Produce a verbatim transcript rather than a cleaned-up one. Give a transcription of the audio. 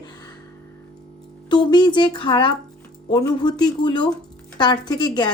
তুমি যে খারাপ অনুভূতিগুলো তার থেকে।